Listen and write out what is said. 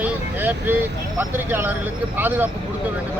ஏற்றி பத்திரிகையாளர்களுக்கு பாதுகாப்பு கொடுக்க வேண்டும்.